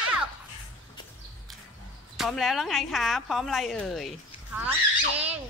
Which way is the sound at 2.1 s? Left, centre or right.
Centre.